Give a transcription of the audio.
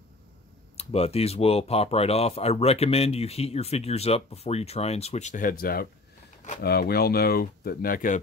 But these will pop right off. I recommend you heat your figures up before you try and switch the heads out. We all know that NECA